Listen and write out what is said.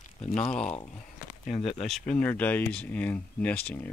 but not all, and that they spend their days in nesting